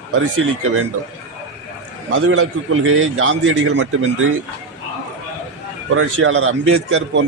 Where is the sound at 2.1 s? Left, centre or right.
Right.